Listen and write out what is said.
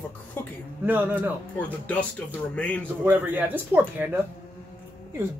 A cookie. No, no, no. Or the dust of the remains of a cookie. Whatever, yeah. This poor panda. He was